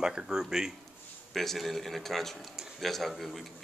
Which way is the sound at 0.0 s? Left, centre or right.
Centre.